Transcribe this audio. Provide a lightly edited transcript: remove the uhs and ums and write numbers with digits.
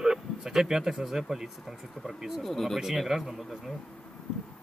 Статья 5 ФЗ полиции, там четко прописано, что на обращение граждан мы должны.